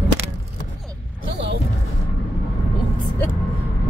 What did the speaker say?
Oh, hello.